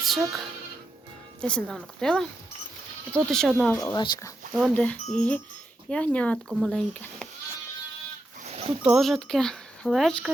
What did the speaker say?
Десь недавно крутила. І тут ще одна овечка. Вон де її ягнятко маленьке. Тут теж таке овечка.